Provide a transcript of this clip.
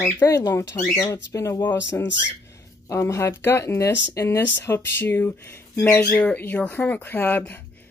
A very long time ago. It's been a while since I've gotten this, and this helps you measure your hermit crab.